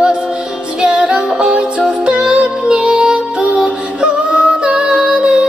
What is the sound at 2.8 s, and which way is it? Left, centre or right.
Music, right.